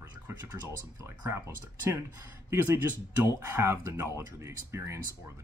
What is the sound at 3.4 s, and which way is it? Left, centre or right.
Speech, right.